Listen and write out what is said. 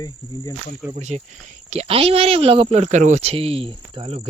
Million phone કરવો પડશે કે આઈ મારે વ્લોગ અપલોડ કરવો છે. તો હાલો.